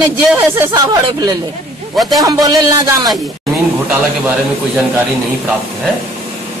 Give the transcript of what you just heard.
जे है से सब हड़प ले ले, ओते हम बोले ना जाना ही। जमीन घोटाला के बारे में कोई जानकारी नहीं प्राप्त है।